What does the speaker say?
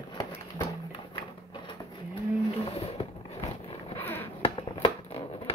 Hand. And.